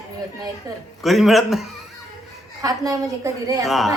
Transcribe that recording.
मिळत नाही तर. कधी मिळत नाही. खात नाही म्हणजे कधी रे असं. हा.